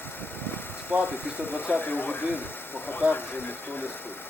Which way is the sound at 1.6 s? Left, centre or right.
Left.